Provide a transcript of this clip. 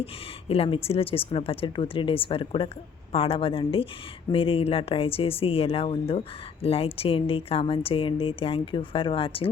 ఇలా మిక్సీలో చేసుకున్న పచ్చడి 2-3 డేస్ వరకు కూడా పాడవదండి. మీరు ఇలా ట్రై చేసి ఎలా ఉందో లైక్ చేయండి, కామెంట్ చేయండి. Thank you for watching.